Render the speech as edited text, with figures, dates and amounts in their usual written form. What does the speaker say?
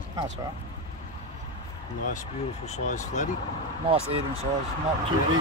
That's all right. Nice, beautiful size flatty. Nice eating size, not too big.